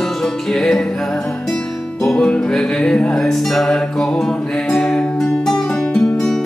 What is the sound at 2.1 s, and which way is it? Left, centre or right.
Music, centre.